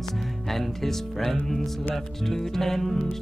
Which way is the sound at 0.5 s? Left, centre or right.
Centre.